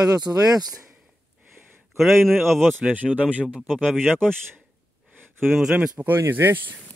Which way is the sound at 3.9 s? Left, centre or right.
Centre.